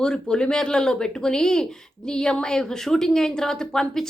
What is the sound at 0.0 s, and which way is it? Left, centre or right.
Speech, centre.